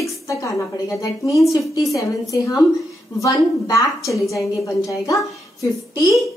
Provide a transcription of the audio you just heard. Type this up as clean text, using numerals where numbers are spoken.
तक आना पड़ेगा। That means 57 से हम 1 बैक चले जाएंगे, बन जाएगा 50।